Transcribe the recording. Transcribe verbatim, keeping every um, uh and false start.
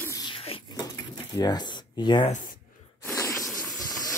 Yes, yes.